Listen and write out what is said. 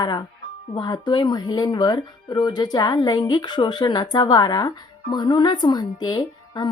वाहतोय महिलांवर रोजच्या लैंगिक शोषणाचा वारा. म्हणूनच म्हणते.